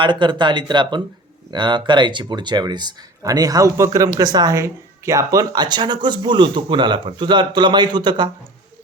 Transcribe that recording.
वाढ करता आली तर आपण करायची पुढच्या वेळेस. आणि हा उपक्रम कसा आहे की आपण अचानकच बोलवतो कुणाला पण. तुला माहीत होतं का?